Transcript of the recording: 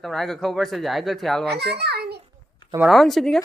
તમને આગળ ખબર પડશે જે આગળથી હાલવાનું છે. તમારે આવવાનું છે દીકા?